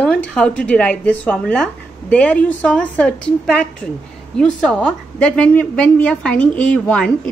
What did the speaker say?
Learned how to derive this formula. There you saw a certain pattern. You saw that when we are finding A1,